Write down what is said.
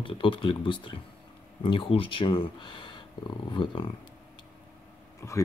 Отклик быстрый. Не хуже, чем в этом.